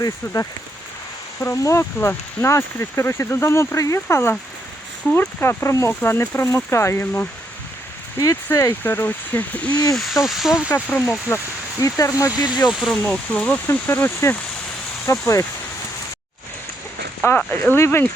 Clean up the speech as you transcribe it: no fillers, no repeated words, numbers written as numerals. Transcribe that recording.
Присудах промокла, наскрізь. Коротше, додому приїхала, куртка промокла, не промокаємо. І цей, коротше, і толстовка промокла, і термобільйо промокло. В общем, коротше, капець. А ливень.